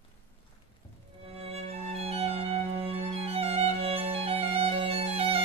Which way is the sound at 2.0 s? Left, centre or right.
Right.